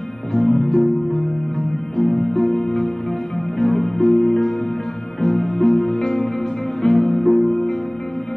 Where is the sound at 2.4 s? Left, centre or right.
Left.